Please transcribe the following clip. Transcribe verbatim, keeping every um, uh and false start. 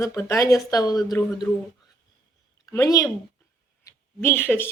Запитання ставили друг другу. Мені більше.